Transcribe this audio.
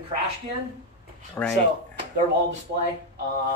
Crashed in. Right. So they're all display.